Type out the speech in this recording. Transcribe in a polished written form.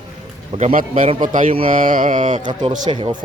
Bagamat mayroon pa tayong 14 o